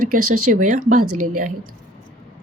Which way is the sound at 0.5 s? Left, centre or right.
Right.